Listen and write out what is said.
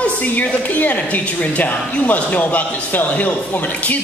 I see you're the piano teacher in town. You must know about this fella Hill forming a kids.